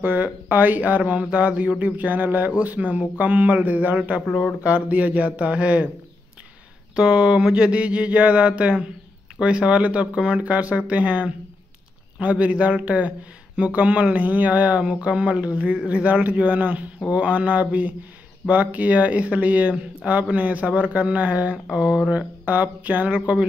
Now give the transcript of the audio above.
IR Mumtaz YouTube channel है, उसमें मुकम्मल रिज़ल्ट अपलोड कर दिया जाता है। तो मुझे दीजिए इजाज़त, कोई सवाल है तो आप कमेंट कर सकते हैं। अभी रिज़ल्ट मुकम्मल नहीं आया, मुकम्मल रिज़ल्ट जो है ना वो आना अभी बाकी है, इसलिए आपने सब्र करना है और आप चैनल को भी।